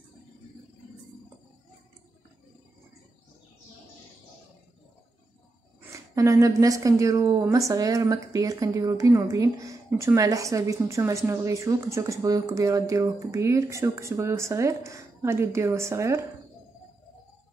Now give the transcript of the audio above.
أنا هنا بنات كنديرو ما صغير ما كبير، كنديرو بين وبين، نتوما على حسابيك نتوما شنو بغيتو. كنتو كتبغيو كبير غديروه كبير، كنتو كتبغيو صغير غادي ديروه صغير.